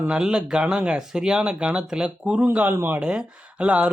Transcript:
நல்ல கனங்க, சரியான கணத்தில் குறுங்கால் மாடு, நல்ல.